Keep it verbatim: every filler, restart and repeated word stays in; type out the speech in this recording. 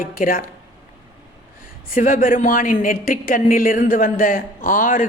சிவபெருமானின் நெற்றிக்கண்ணிலிருந்து வந்த ஆறு.